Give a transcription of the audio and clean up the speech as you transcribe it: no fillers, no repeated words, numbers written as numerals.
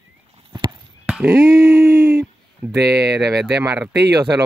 De martillo se lo